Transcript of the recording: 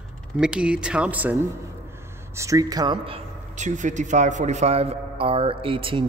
Mickey Thompson Street Comp 255 45 R18.